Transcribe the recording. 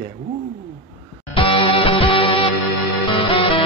Woo.